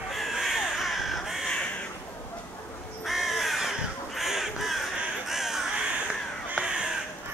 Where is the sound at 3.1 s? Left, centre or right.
Centre.